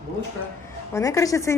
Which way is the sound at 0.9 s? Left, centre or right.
Centre.